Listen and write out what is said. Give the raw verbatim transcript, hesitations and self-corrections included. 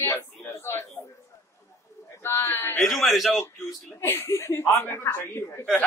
Bye. भेजू मैं ऋषा को क्यूज के लिए? हाँ, मेरे को चाहिए।